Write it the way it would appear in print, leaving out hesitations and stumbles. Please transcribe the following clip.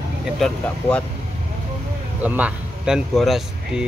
Nyedot tidak kuat, lemah dan boros di